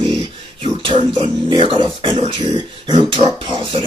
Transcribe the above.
You turn the negative energy into positive.